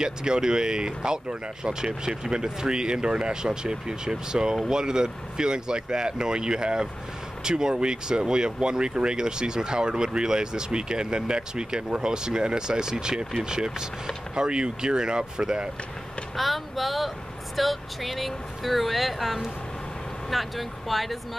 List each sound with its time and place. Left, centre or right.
0.0 s speech: right
16.3 s speech: centre